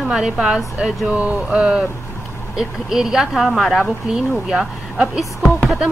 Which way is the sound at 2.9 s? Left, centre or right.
Centre.